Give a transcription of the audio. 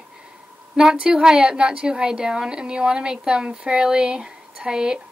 Not too high up, not too high down, and you want to make them fairly tight.